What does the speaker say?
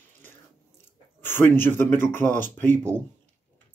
Fringe of the middle class people.